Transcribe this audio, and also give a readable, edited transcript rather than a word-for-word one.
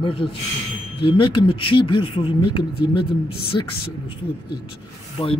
Emergency. They make them cheap here, so they made them 6 instead of 8 by.